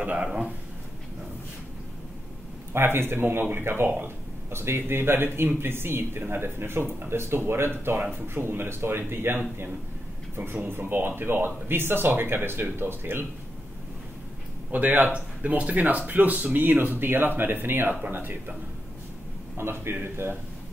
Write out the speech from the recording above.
Och där då. Och här finns det många olika val. Alltså det är väldigt implicit i den här definitionen. Det står inte att ta en funktion, men det står inte egentligen funktion från vad till vad. Vissa saker kan vi sluta oss till. Och det är att det måste finnas plus och minus och delat med definierat på den här typen. Annars blir det lite.